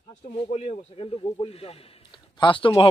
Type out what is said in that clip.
ফাৰ্ষ্টটো ম'হ পোৱালি হ'ব, ছেকেণ্ডটো গৰু পোৱালি দুটা হ'ব। ফাৰ্ষ্টটো ম'হ।